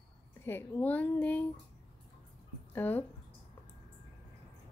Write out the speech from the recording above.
Okay, one day up.